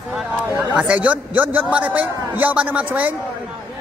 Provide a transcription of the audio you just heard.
បាទសេយុនយុនយុនបាត់ឲ្យពីយកបាននៅមកឆ្វេង។